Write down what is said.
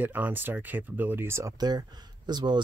Get OnStar capabilities up there, as well as